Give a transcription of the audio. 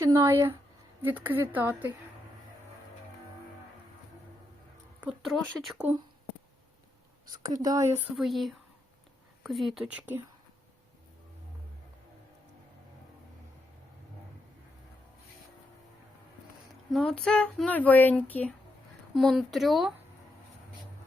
Починає відквітати. Потрошечку скидає свої квіточки. Ну, а це новенькі Монтрьо.